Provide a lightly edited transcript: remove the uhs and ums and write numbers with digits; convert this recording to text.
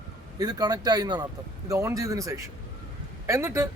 ഇത് കണക്റ്റ് ആയി എന്നാണ് അർത്ഥം. ഇത് ഓൺ ചെയ്തതിന് ശേഷം എന്നിട്ട്.